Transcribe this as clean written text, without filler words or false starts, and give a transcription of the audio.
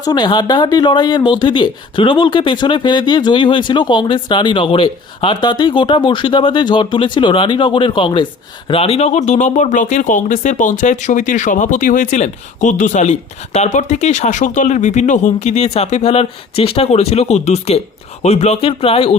নির্বাচনে হাড্ডাহাড্ডি লড়াইয়ের মধ্যে দিয়ে তৃণমূলকে পেছনে ফেলে দিয়ে জয়ী হয়েছিল কংগ্রেস রানীনগরে। আর তাতেই গোটা মুর্শিদাবাদে ঝড় তুলেছিল রানীনগরের কংগ্রেস। রানীনগর ২ নম্বর ব্লকের কংগ্রেসের পঞ্চায়েত সমিতির সভাপতি হয়েছিলেন কুদ্দুস আলী। তারপর থেকেই শাসক দলের বিভিন্ন হুমকি দিয়ে চাপে ফেলার চেষ্টা করেছিল কুদ্দুসকে। ওই ব্লকের প্রায়